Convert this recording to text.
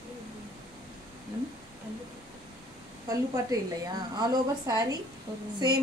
பல்லு பாட்டு இல்லையா? All over saree same.